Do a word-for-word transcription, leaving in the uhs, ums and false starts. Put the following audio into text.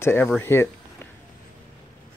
to ever hit.